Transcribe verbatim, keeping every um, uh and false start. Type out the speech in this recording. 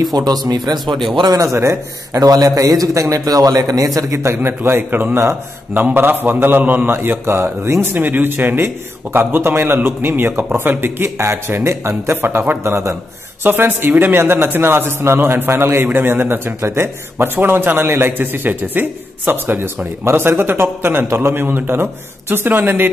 Photos, మీ friends photo ఎవరైనా సరే and వాళ్ళ యొక్క ఏజ్ కి తగినట్లుగా, వాళ్ళ యొక్క నేచర్ కి తగినట్లుగా ఇక్కడ ఉన్న నంబర్ ఆఫ్ వందలలో ఉన్న ఈ యొక్క రింగ్స్ ని మీరు యూజ్ చేయండి. ఒక అద్భుతమైన లుక్ ని మీ యొక్క ప్రొఫైల్ పిక్ కి యాడ్ చేయండి. అంతే, ఫటాఫట్ ధనధన్. సో ఫ్రెండ్స్, ఈ వీడియో మీ అందరు నచ్చిందని ఆశిస్తున్నాను. అండ్ ఫైనల్ గా ఈ వీడియో మీ అందరు నచ్చినట్లయితే మర్చిపోవడం ఛానల్ ని లైక్ చేసి, షేర్ చేసి, సబ్స్క్రైబ్ చేసుకోండి. మరో సరికొత్త టాపిక్ తో నేను త్వరలో మీ ముందుంటాను. చూస్తూనే ఉండండి.